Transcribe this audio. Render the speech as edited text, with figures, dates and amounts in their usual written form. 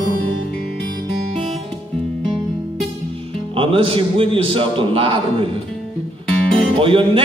Unless you win yourself the lottery or your